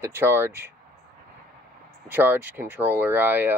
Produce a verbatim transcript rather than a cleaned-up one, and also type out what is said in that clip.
The charge charge controller. I uh,